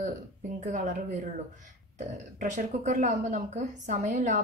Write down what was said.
Pink colour വരുള്ളൂ. Pressure കുക്കറിലാകുമ്പോൾ നമുക്ക് സമയം ലാഭം.